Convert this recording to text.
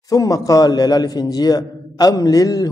ثم قال, lerla li finn dir, أملله